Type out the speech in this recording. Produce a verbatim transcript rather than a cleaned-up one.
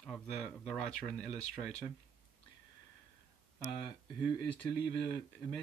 of the of the writer and the illustrator, uh, who is to leave a, a